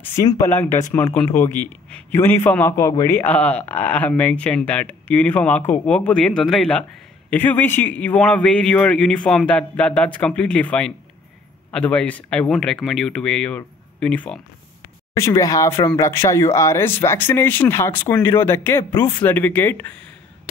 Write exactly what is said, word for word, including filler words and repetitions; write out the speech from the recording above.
ಸಿಂಪಲಾಗಿ dress ಮಾಡ್ಕೊಂಡು ಹೋಗಿ, uniform ಹಾಕೋ ಹೋಗಬೇಡಿ. I have mention that uniform ಹಾಕೋ ಹೋಗ್ಬೋದು, ಏನು ತೊಂದರೆ ಇಲ್ಲ. If you wish you you want wear your uniform, that that that's completely fine. Otherwise, I won't recommend you to wear your uniform. Question we have from Raksha U R S: vaccination ಹಾಕ್ಸ್ಕೊಂಡಿರೋದಕ್ಕೆ proof certificate.